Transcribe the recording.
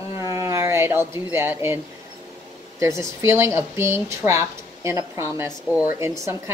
All right, I'll do that. And there's this feeling of being trapped in a promise or in some kind